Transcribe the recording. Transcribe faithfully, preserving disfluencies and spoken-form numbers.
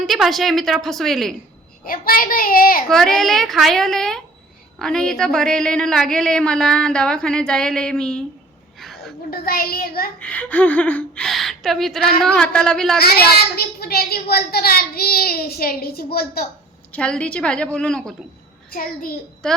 कोणती भाषा आहे मित्रा फसवेले? हे पाहिलं हे. करेले खायले आणि इथं भरेले न लागेले, मला दवाखान्यात जायले मी. कुठं जायली ग? तर मित्रांनो, हाताला बी लागले. अरे, अर्धी पुण्याची बोलतो ना, अर्धी शेल्डीची बोलतो. छलदीची भाज्या बोलू नको तू. चलदी. तर.